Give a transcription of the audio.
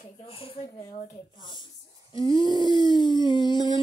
Cake. It'll taste like vanilla cake pops. Mmm.